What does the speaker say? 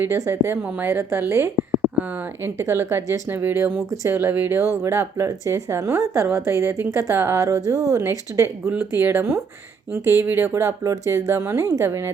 Videos అయితే మా మైర తల్లి ఎంటికలు కట్ చేసిన వీడియో, మూకు చెవుల వీడియో కూడా అప్లోడ్ చేశాను. తర్వాత ఇదైతే ఇంకా ఆ రోజు నెక్స్ట్ డే గుళ్ళు తీయడము, ఇంకా ఈ వీడియో కూడా అప్లోడ్ చేద్దామని ఇంకా.